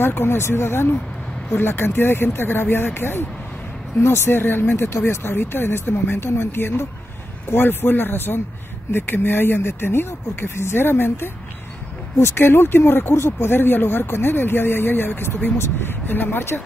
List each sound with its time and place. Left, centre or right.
0.0 s speech: left